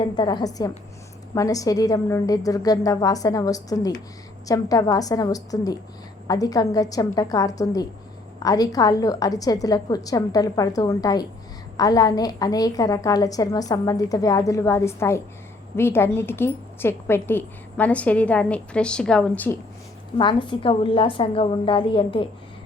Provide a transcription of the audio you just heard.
అత్యంత రహస్యం. మన శరీరం నుండి దుర్గంధ వాసన వస్తుంది, చెమట వాసన వస్తుంది, అధికంగా చెమట కారుతుంది, అరికాళ్ళు అరిచేతులకు చెమటలు పడుతూ ఉంటాయి. అలానే అనేక రకాల చర్మ సంబంధిత వ్యాధులు బాధిస్తాయి. వీటన్నిటికీ చెక్ పెట్టి మన శరీరాన్ని ఫ్రెష్గా ఉంచి మానసిక ఉల్లాసంగా ఉండాలి అంటే.